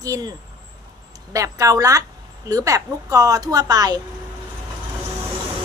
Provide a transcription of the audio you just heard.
กิน แบบเกาลัดหรือแบบลูกกอทั่วไป